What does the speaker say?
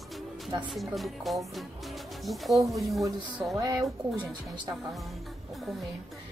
Da sigla do cobre, do corvo de um olho só. É o cu, gente, que a gente tá falando. O cu mesmo.